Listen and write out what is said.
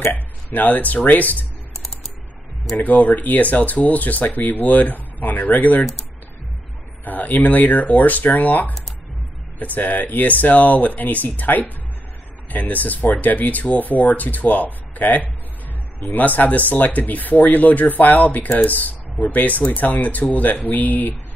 Okay, now that it's erased, I'm going to go over to ESL Tools just like we would on a regular emulator or steering lock. It's a ESL with NEC type, and this is for W204 212, okay? You must have this selected before you load your file because we're basically telling the tool that we